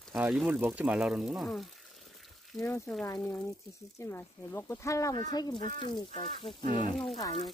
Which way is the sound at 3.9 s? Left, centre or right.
Left.